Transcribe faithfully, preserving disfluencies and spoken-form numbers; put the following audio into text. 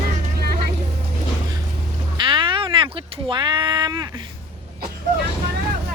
อ้าวน้ำคือท่วม